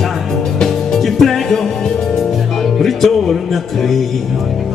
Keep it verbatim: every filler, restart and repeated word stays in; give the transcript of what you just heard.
Ti prego, ritorna qui.